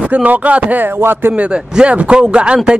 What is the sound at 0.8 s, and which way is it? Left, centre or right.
Speech, right.